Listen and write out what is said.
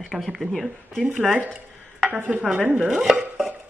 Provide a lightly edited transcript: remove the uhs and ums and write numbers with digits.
Ich glaube, ich habe den hier. Den vielleicht dafür verwende.